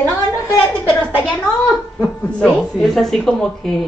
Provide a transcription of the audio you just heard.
No, no, espérate, pero hasta allá no. No, es así como que.